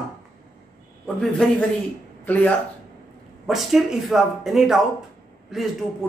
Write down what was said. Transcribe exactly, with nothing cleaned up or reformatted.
Would be very, very clear. But still, if you have any doubt, please do put.